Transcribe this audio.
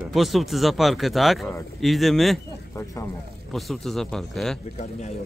Po stówce za parkę, tak? Tak. I dymy? Tak samo. Po stówce za parkę. Wykarmiają.